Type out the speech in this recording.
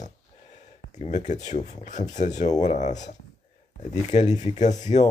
كما كتشوفوا، الخمسة جا هو العاشر. هادي qualification.